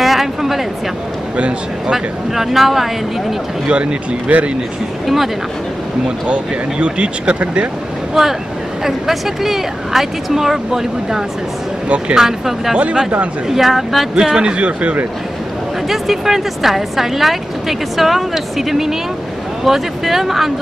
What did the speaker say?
I'm from Valencia. Valencia. Okay. But now I live in Italy. You are in Italy. Where in Italy? In Modena. Okay. And you teach Kathak there? Well, basically I teach more Bollywood dances. Okay. And folk dances. Bollywood dances. Yeah, but which one is your favorite? Just different styles. I like to take a song, see the meaning, watch a film, and